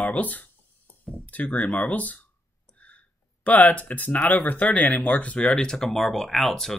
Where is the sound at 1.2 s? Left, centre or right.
Left.